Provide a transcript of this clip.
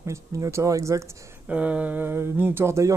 Oui, Minotaur, exact. Minotaur d'ailleurs.